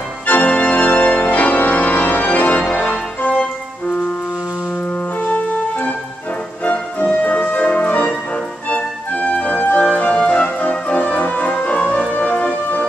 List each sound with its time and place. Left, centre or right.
0.3 s organ: left
3.2 s music: left
5.2 s organ: left
6.6 s music: left
12.1 s organ: left